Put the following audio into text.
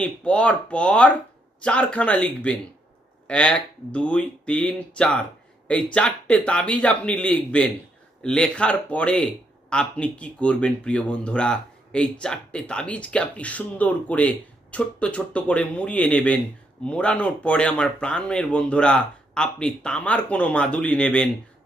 পর পর চারখানা লিখবেন, 1 2 3 4, এই চারটে তাবিজ আপনি লিখবেন। লেখার পরে আপনি কি করবেন প্রিয় বন্ধুরা, এই চারটে তাবিজকে আপনি সুন্দর করে ছোট্ট ছোট্ট করে মুড়িয়ে নেবেন। মোড়ানোর পরে আমার প্রাণের বন্ধুরা, আপনি তামার কোনো মাদুলি নেবেন।